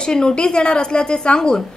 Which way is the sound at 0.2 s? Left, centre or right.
Left.